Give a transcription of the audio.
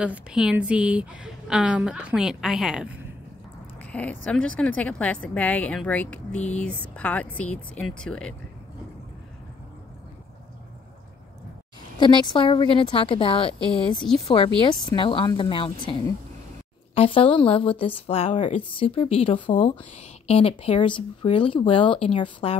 Of pansy plant I have. Okay, so I'm just going to take a plastic bag and rake these pot seeds into it. The next flower we're going to talk about is Euphorbia Snow on the Mountain. I fell in love with this flower. It's super beautiful and it pairs really well in your flower.